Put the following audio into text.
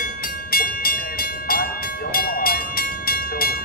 Please stand behind the yellow line until the